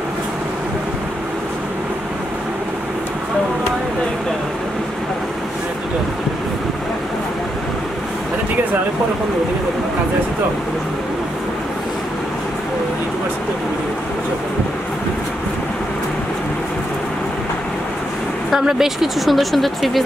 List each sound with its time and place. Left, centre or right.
18.5 s speech: centre